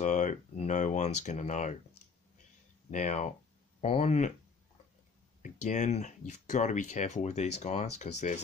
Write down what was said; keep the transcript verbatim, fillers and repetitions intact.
So no one's gonna know. Now, on, again, you've got to be careful with these guys because there's